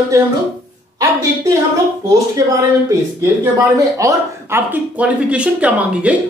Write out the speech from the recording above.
चलते हैं हम लोग। अब देखते हैं हम लोग पोस्ट के बारे में, पे स्केल के बारे में और आपकी क्वालिफिकेशन क्या मांगी गई।